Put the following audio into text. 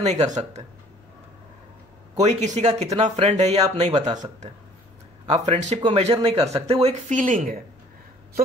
नहीं कर सकते। कोई किसी का कितना फ्रेंड है ये आप नहीं बता सकते, आप फ्रेंडशिप को मेजर नहीं कर सकते, वो एक फीलिंग है। सो।